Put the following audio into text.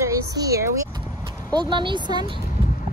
Is here. We hold mommy's hand.